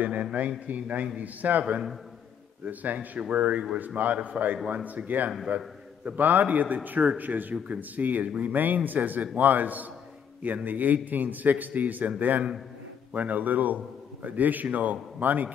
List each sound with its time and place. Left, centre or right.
0.0 s a man's voice: right
1.6 s a man's voice: right
2.6 s a man's voice: right